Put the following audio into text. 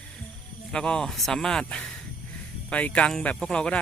แล้วก็สามารถ ไปกางแบบพวกเราก็ได้